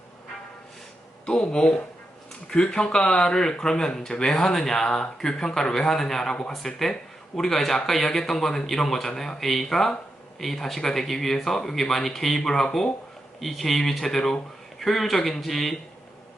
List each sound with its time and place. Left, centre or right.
1.2 s speech: centre